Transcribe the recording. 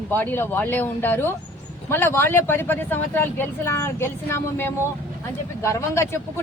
బాడీలో వాళ్లే ఉండారు. మళ్ళీ వాళ్ళే 10 10 సంవత్సరాలు గెలిచినాము మేము అని చెప్పి గర్వంగా చెప్పుకుంటారు.